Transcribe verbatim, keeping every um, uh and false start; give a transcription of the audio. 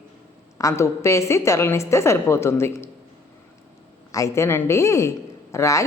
అంత ఉప్పేసి తెరలనిస్తే సరిపోతుంది. అయితేనండి రాగి.